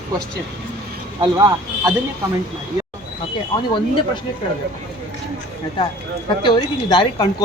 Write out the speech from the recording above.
Question ಅಲ್ವಾ? ಅದನ್ನೇ comment ಮಾಡಿ. ಓಕೆ, ಅವನಿಗೆ ಒಂದೇ ಪ್ರಶ್ನೆ ಕೇಳಬೇಕು, ಆಯ್ತಾ? ಸತ್ಯ ಅವರಿಗೆ ನೀವು ದಾರಿ ಕಂಡ್ಕೊ.